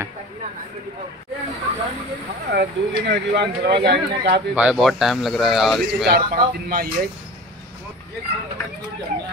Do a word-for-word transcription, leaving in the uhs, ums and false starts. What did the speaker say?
दो दिन। भाई बहुत टाइम लग रहा है यार इसमें। चार पाँच दिन में आई है।